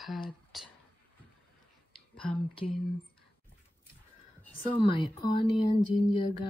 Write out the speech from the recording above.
Cut pumpkins. So my onion, ginger,